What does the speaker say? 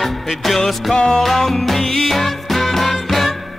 Just call on me.